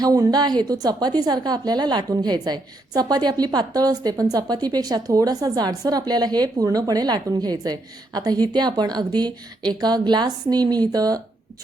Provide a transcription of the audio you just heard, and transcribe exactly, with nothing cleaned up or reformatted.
हा उंडा आहे तो चपातीसारखा आपल्याला लाटून घ्यायचा आहे. चपाती आपली पातळ असते, पण चपातीपेक्षा थोडासा जाडसर आपल्याला हे पूर्णपणे लाटून घ्यायचं आहे. आता इथे आपण अगदी एका ग्लासनी मी इथं.